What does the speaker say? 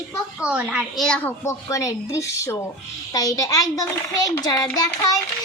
Popcorn. আর এ দেখো পপকর্নের দৃশ্য। তাই এটা একদমই ফেক, যারা দেখায়।